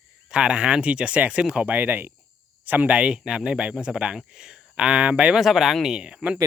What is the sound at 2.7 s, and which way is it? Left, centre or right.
Speech, right.